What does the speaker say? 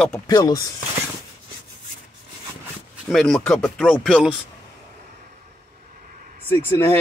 Couple pillows. Made him a couple throw pillows. 6.5.